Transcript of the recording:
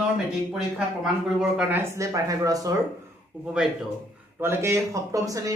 Matric পৰীক্ষাত প্ৰমাণ কৰিবৰ কাৰণে আহিছিলে পাইথাগোৰাছৰ উপপাদ্য। তোমালোকে সপ্তম শ্ৰেণীৰ।